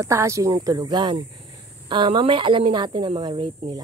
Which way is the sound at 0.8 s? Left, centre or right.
Right.